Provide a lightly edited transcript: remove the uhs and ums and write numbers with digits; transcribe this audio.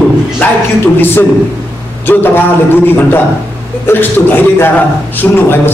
Like you to listen, जो तपाईँहरूले 2-3 घन्टा यस्तो धैर्य दिएर सुन्नुभएको।